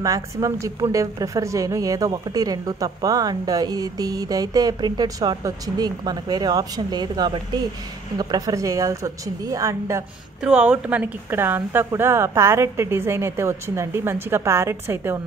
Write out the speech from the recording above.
Maximum zip ఉండేవి prefer చేయను, ఏదో ఒకటి రెండు తప్ప. అండ్ ఇదైతే ప్రింటెడ్ షార్ట్ వచ్చింది, ఇంక మనకు వేరే ఆప్షన్ లేదు కాబట్టి ఇంకా ప్రిఫర్ చేయాల్సి వచ్చింది. And through out మనకి ఇక్కడ అంతా కూడా ప్యారెట్ డిజైన్ అయితే వచ్చిందండి, మంచిగా ప్యారెట్స్ అయితే ఉన్నాయి.